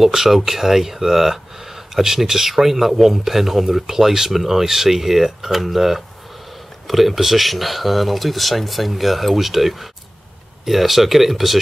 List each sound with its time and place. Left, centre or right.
0.0 s speech: centre